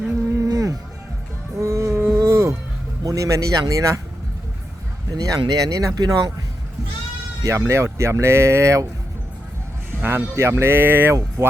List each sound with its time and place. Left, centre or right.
0.4 s a sound: right
1.5 s music: right
3.0 s speech: right
5.1 s speech: right
7.4 s speech: right
10.0 s speech: right